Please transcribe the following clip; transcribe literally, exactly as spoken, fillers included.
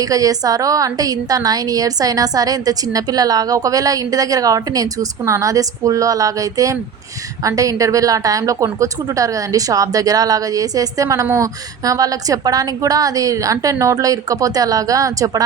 చేస్తారో అంటే ఇంత నైన్ ఇయర్స్ అయినా సరే ఇంత చిన్నపిల్లలాగా, ఒకవేళ ఇంటి దగ్గర కాబట్టి నేను చూసుకున్నాను, అదే స్కూల్లో అలాగైతే అంటే ఇంటర్వెల్ ఆ టైంలో కొనుక్కొచ్చుకుంటుంటారు కదండి షాప్ దగ్గర, అలాగ చేసేస్తే మనము వాళ్ళకి చెప్పడానికి కూడా అది అంటే నోట్లో ఇరుక్కపోతే అలాగా చెప్పడానికి.